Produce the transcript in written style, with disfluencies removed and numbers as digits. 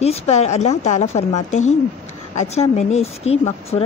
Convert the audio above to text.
इस पर अल्लाह ताला फरमाते हैं, अच्छा, मैंने इसकी मग़फ़िरत।